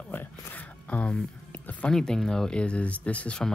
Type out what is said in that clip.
Way. The funny thing though is this is from